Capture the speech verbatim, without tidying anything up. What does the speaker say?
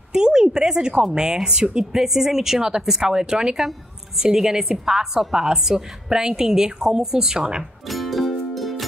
Tem uma empresa de comércio e precisa emitir nota fiscal eletrônica? Se liga nesse passo a passo para entender como funciona.